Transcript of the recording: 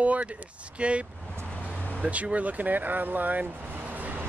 Ford Escape that you were looking at online.